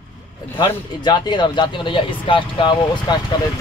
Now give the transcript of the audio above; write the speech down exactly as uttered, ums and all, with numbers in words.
धर्म जाति के जाति मतलब या इस कास्ट का वो उस कास्ट का।